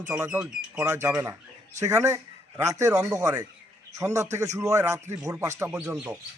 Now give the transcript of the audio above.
চলাচল করা যাবে না। সেখানে রাতের অন্ধকারে সন্ধ্যার থেকে শুরু হয় রাত্রি ভোর 5টা পর্যন্ত।